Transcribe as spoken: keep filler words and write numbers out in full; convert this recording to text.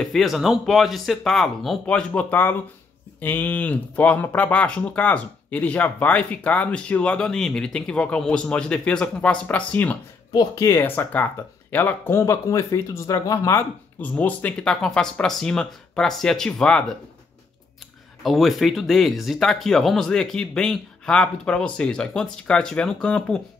Defesa, não pode setá-lo, não pode botá-lo em forma para baixo, no caso. Ele já vai ficar no estilo lá do anime. Ele tem que invocar o monstro no modo de defesa com face para cima. Por que essa carta? Ela comba com o efeito dos dragão armado. Os monstros têm que estar com a face para cima para ser ativada o efeito deles. E tá aqui, ó. Vamos ler aqui bem rápido para vocês. Ó. Enquanto este cara estiver no campo,